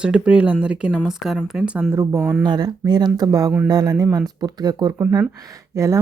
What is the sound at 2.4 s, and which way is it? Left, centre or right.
Speech, right.